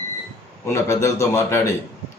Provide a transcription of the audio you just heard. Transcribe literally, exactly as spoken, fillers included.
ఉన్న పెద్దలతో మాట్లాడి.